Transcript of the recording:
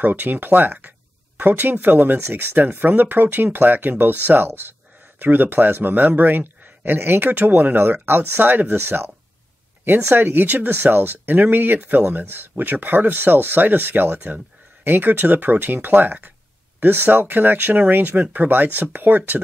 Protein plaque. Protein filaments extend from the protein plaque in both cells, through the plasma membrane, and anchor to one another outside of the cell. Inside each of the cells, intermediate filaments, which are part of cell cytoskeleton, anchor to the protein plaque. This cell connection arrangement provides support to